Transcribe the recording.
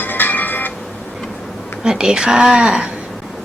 สวัสดีค่ะ